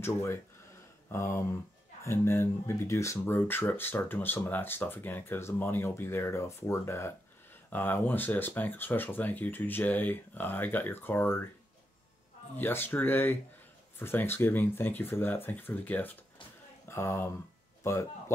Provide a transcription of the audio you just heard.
Enjoy. And then maybe do some road trips, start doing some of that stuff again, because the money will be there to afford that. I want to say a special thank you to Jay. I got your card yesterday for Thanksgiving. Thank you for that. Thank you for the gift. But